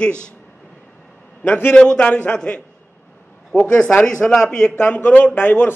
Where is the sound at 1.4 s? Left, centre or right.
Left.